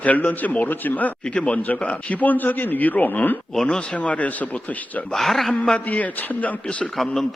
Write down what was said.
될런지 모르지만 이게 먼저가, 기본적인 위로는 언어 생활에서부터 시작. 말 한마디에 천냥빚을 갚는다.